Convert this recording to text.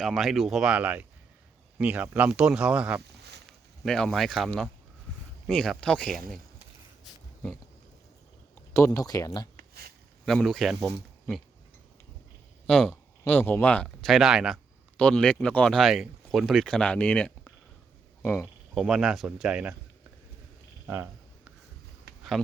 เอามาให้ดูเพราะว่าอะไร นี่ครับลำต้นเขาอะครับ ได้เอาไม้ค้ำเนาะ นี่ครับ เท่าแขนนี่ ต้นเท่าแขนนะ แล้วมาดูแขนผมนี่ ผมว่าใช้ได้นะ ต้นเล็กแล้วก็ได้ผลผลิตขนาดนี้เนี่ย ผมว่าน่าสนใจนะ